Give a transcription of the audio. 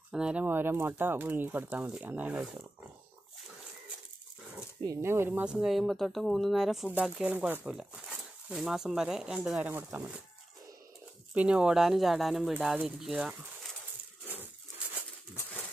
അന്നേരം ഓരോ മുട്ട പുഴുങ്ങി കൊടുത്താൽ മതി, അന്നേരം കഴിച്ചോളും. പിന്നെ ഒരു മാസം കഴിയുമ്പോൾ തൊട്ട് 3 നേരം ഫുഡാക്കിയാലും കുഴപ്പമില്ല. ഒരു മാസം വരെ 2 നേരം കൊടുത്താൽ മതി. പിന്നെ ഓടാനും ചാടാനും വിടാതിരിക്കുക.